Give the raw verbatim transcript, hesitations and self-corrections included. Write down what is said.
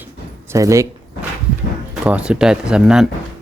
ใส่เหล็ก ก็สุดได้แต่สำนั้น